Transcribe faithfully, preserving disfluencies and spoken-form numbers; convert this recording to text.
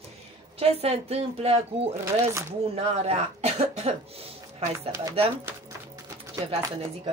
Ce se întâmplă cu răzbunarea? Hai să vedem ce vrea să ne zică.